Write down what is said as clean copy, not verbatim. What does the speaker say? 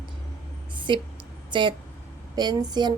17 เป็นเซียน